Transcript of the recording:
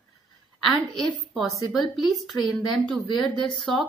And if possible, please train them to wear their socks.